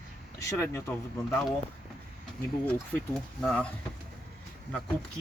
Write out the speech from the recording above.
Średnio to wyglądało. Nie było uchwytu na kubki.